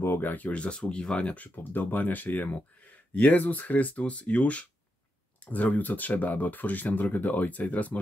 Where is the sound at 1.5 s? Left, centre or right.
Left.